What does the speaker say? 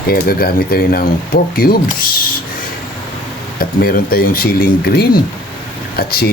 Kaya gagamit tayo ng pork cubes. At meron tayong siling green at.